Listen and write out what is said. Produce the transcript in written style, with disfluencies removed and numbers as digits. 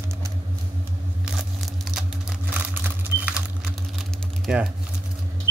Yeah.